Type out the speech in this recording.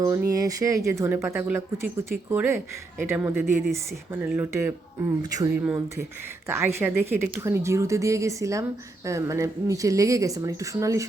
নিয়ে এসে এই যে ধনে পাতাগুলো কুচি কুচি করে এটার মধ্যে দিয়ে দিচ্ছি, মানে লোটে ঝুড়ির মধ্যে। তা আইসা দেখি এটা একটুখানি জিরুতে দিয়ে গেছিলাম, মানে নিচে লেগে গেছে, মানে একটু সোনালি।